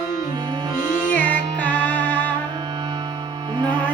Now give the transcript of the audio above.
তুমি একা।